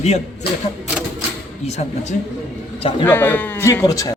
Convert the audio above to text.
니은 세게 탁. 2, 3 맞지? 자, 일로 와봐요. 뒤에 거로 쳐요.